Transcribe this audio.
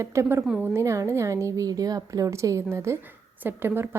September 3-നാണ് ഞാൻ ഈ video upload ചെയ്യുന്നത്. സെപ്റ്റംബർ